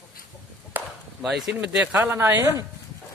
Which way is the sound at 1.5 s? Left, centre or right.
Centre.